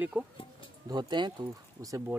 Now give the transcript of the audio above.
को धोते हैं तो उसे।